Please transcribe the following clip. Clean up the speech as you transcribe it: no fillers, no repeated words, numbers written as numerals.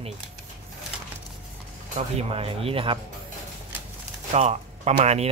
นี่ ก็พิมพ์มาอย่างนี้นะครับ ก็ประมาณนี้